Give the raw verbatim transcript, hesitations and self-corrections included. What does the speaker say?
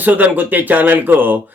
మధుసూదన్ గుత్తి ఛానల్కు.